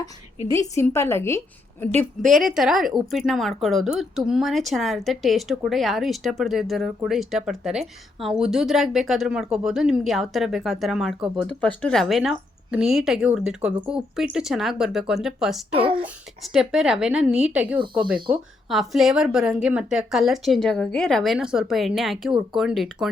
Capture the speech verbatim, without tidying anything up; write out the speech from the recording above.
ಇದು ಸಿಂಪಲ್ಲಾಗಿ ಡಿಫ್ ಬೇರೆ ಥರ ಉಪ್ಪಿಟ್ಟನ್ನ ಮಾಡ್ಕೊಳ್ಳೋದು ತುಂಬಾ ಚೆನ್ನಾಗಿರುತ್ತೆ. ಟೇಸ್ಟು ಕೂಡ ಯಾರು ಇಷ್ಟಪಡದೇ ಇದ್ದವರು ಕೂಡ ಇಷ್ಟಪಡ್ತಾರೆ. ಉದುದ್ರಾಗಿ ಬೇಕಾದರೂ ಮಾಡ್ಕೋಬೋದು, ನಿಮ್ಗೆ ಯಾವ ಥರ ಬೇಕೋ ಆ ಥರ ಮಾಡ್ಕೋಬೋದು. ಫಸ್ಟು ರವೆನ ನೀಟಾಗಿ ಹುರಿದಿಟ್ಕೋಬೇಕು. ಉಪ್ಪಿಟ್ಟು ಚೆನ್ನಾಗಿ ಬರಬೇಕು ಅಂದರೆ ಫಸ್ಟು ಸ್ಟೆಪ್ಪೇ ರವೆನ ನೀಟಾಗಿ ಹುರ್ಕೋಬೇಕು. ಆ ಫ್ಲೇವರ್ ಬರೋಂಗೆ ಮತ್ತು ಕಲರ್ ಚೇಂಜ್ ಆಗೋಂಗೆ ರವೆನ ಸ್ವಲ್ಪ ಎಣ್ಣೆ ಹಾಕಿ ಹುರ್ಕೊಂಡು ಇಟ್ಕೊಂಡು.